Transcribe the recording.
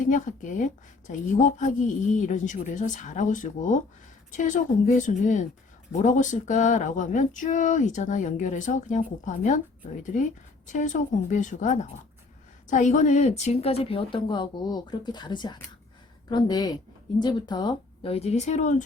생략할게. 자, 2 곱하기 2 이런 식으로 해서 4라고 쓰고 최소 공배수는 뭐라고 쓸까라고 하면 쭉 있잖아. 연결해서 그냥 곱하면 너희들이 최소 공배수가 나와. 자, 이거는 지금까지 배웠던 거하고 그렇게 다르지 않아. 그런데 이제부터 너희들이 새로운